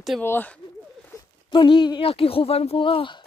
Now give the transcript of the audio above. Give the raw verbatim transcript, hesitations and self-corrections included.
Ty vole. Plný nějaký hoven, vole.